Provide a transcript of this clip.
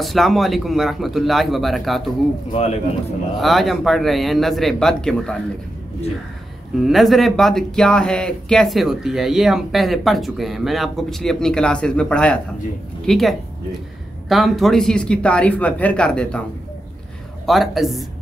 अस्सलामु अलैकुम वरहमतुल्लाहि वबरकातुहू। वालेकुम अस्सलाम। आज हम पढ़ रहे हैं नज़र बद के मुताल्लिक़। नज़र बद क्या है, कैसे होती है, ये हम पहले पढ़ चुके हैं। मैंने आपको पिछली अपनी क्लासेस में पढ़ाया था। ठीक है। तो हम थोड़ी सी इसकी तारीफ़ मैं फिर कर देता हूँ। और।